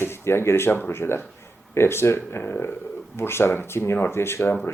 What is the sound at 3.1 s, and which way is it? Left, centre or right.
Speech, left.